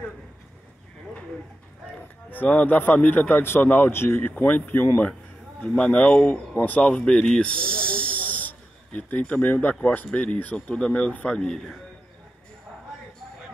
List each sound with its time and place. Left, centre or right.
2.3 s a man's voice: left
5.8 s a man's voice: centre